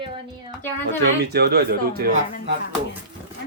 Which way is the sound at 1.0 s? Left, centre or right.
Right.